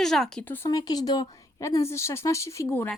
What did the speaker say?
Krzyżaki, tu są jakieś do 1 z 16 figurek.